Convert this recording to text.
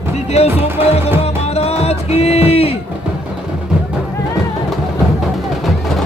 श्री देव सोमया गोवा महाराज की.